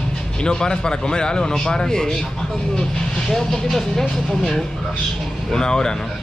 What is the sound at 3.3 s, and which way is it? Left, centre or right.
Speech, centre.